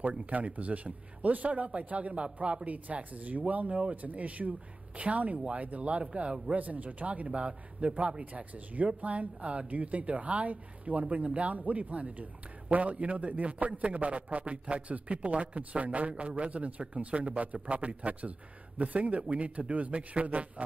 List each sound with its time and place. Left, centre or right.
0.3 s speech: right
7.2 s speech: right